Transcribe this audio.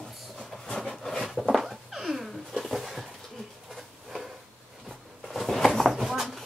Så.